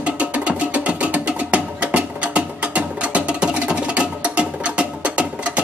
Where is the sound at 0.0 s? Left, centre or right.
Right.